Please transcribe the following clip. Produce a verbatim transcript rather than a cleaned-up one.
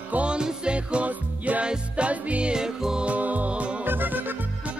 Consejos, ya estás viejo.